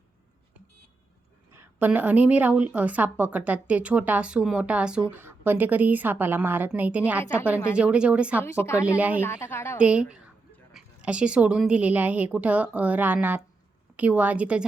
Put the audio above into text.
पण नेहमी राहुल साप पकडतात. ते छोटा असू, मोठा असू, पण ते कधीही सापाला मारत नाही. त्यांनी आत्तापर्यंत जेवढे जेवढे साप पकडलेले आहे ते असे सोडून दिलेले आहे, कुठं रानात किंवा जिथं.